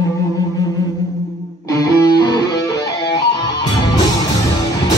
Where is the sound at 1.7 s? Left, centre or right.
Centre.